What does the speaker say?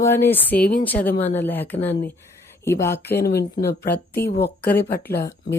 సేవించదమన్న లేఖనాన్ని, ఈ వాక్యాన్ని వింటున్న ప్రతి ఒక్కరి పట్ల మీరు.